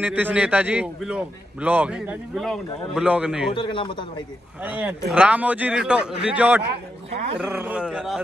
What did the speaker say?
Nitish Netaji blog नहीं, hotel का नाम बता दो भाई के। रामोजी रिजॉर्ट।